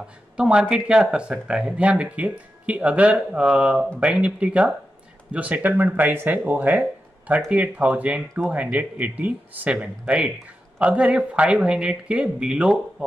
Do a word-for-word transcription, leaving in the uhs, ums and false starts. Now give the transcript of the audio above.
तो मार्केट क्या कर सकता है, ध्यान रखिए कि अगर बैंक निफ्टी का जो सेटलमेंट प्राइस है वो है thirty eight thousand two hundred eighty seven, right. अगर ये पाँच सौ के बिलो।